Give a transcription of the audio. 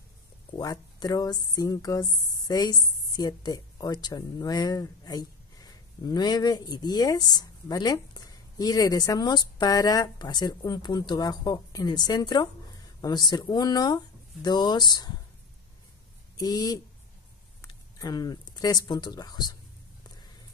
4, 5, 6, 7, 8, 9, ahí, 9 y 10, ¿vale? Y regresamos para hacer un punto bajo en el centro. Vamos a hacer 1, 2 y 3 puntos bajos.